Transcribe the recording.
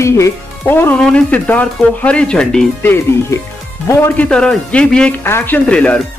है और उन्होंने सिद्धार्थ को हरी झंडी दे दी है। वॉर की तरह ये भी एक एक्शन थ्रिलर।